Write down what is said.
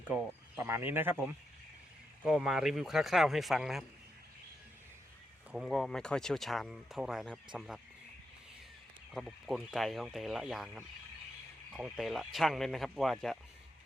ก็ประมาณนี้นะครับผม ก็มารีวิวคร่าวๆให้ฟังนะครับ ผมก็ไม่ค่อยเชี่ยวชาญเท่าไหร่นะครับสำหรับ ระบบกลไกของแต่ละอย่างครับ ของแต่ละช่างเลยนะครับ ว่าจะ